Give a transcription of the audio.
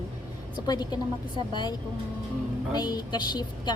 So, pwede ka na makisabay kung may ka-shift ka.